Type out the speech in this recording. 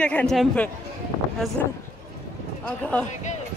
Ja kein Tempel. Also, oh Gott.